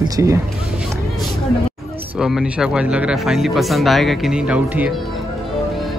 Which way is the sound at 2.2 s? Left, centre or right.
Centre.